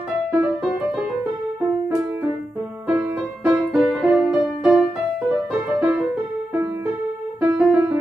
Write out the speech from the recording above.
(no speech)